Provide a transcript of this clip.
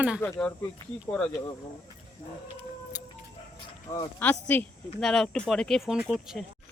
না। ঠিক আছে, আর কি করা যাবে বলো? আসছি, দাঁড়াও একটু পরে, কে ফোন করছে।